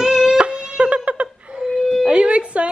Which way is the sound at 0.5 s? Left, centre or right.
Right.